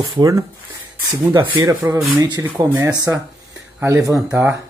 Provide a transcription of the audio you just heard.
Forno. Segunda-feira provavelmente ele começa a levantar.